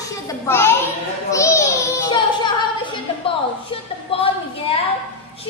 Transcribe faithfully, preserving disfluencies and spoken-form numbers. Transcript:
Shoot the ball. Show, show how to shoot the ball. Shoot the ball, Miguel.